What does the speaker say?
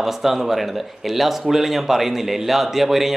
അവസ്ഥ എന്ന് പറയുന്നത്. എല്ലാ സ്കൂളുകളും ഞാൻ പറയുന്നില്ല, എല്ലാ അധ്യാപകരെയും.